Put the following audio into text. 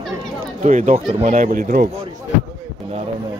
Tu je i doktor, moj najbolji drug. Naravno.